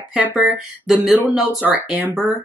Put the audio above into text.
Pepper. The middle notes are amber.